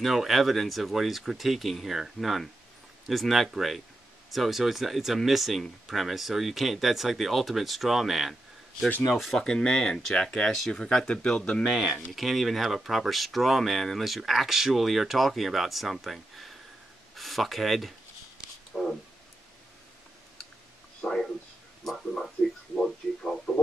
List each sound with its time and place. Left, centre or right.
0.0 s speech: centre
9.4 s speech: centre
12.1 s speech: centre
21.0 s a sound: centre